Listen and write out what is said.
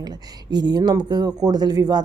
ഇനിയും നമുക്ക് കൂടുതൽ വിവാദ.